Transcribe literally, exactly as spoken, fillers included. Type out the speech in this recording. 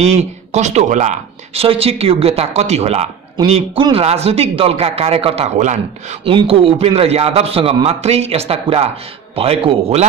कस्तो होला? शैक्षिक योग्यता कति होला? उनी कुन राजनीतिक दलका कार्यकर्ता होलान्? उनको उपेन्द्र यादवसँग मात्रै यस्ता कुरा भएको होला?